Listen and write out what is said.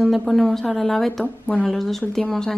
Donde ponemos ahora el abeto, bueno, los dos últimos años.